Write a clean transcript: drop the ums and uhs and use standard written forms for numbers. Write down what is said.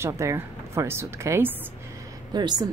Up there for a suitcase. There's some